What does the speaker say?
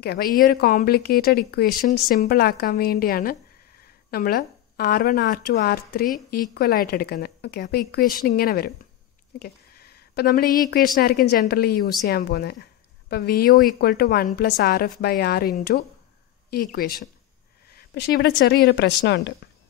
Okay, അപ്പോൾ ഈ ഒരു complicated equation simple ആക്കാൻ വേണ്ടിയാണ് നമ്മൾ R1 R2 R3 equal ആയിട്ട് എടുക്കുന്നത്. ഓക്കെ, അപ്പോൾ ഇക്വേഷൻ ഇങ്ങനെ വരും. ഓക്കെ, അപ്പോൾ നമ്മൾ ഈ ഇക്വേഷൻ ആയിരിക്കും ജനറലി യൂസ് ചെയ്യാൻ പോകുന്നത്. അപ്പോൾ VO equal to 1 plus RF by R into ഈ ഇക്വേഷൻ. പക്ഷേ ഇവിടെ ചെറിയൊരു പ്രശ്നമുണ്ട്.